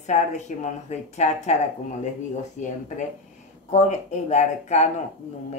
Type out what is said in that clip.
Dejémonos de cháchara, como les digo siempre, con el arcano número